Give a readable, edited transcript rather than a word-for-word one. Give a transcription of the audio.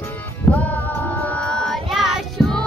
Olha a chuva.